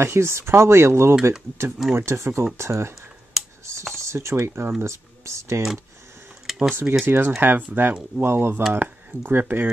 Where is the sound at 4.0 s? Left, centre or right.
Right.